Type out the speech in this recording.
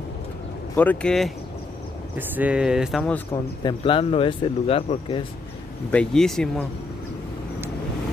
Porque estamos contemplando este lugar porque es bellísimo.